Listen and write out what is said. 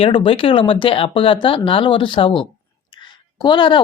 ಎರಡು ಬೈಕ್ಗಳ ಮಧ್ಯೆ ಅಪಘಾತ, ನಾಲ್ವರು ಸಾವು. ಕೋಲಾರ.